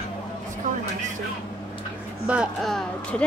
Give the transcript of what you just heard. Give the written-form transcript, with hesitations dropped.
It's kind of nasty. But today.